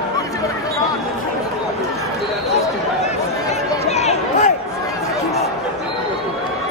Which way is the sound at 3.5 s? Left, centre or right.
Left.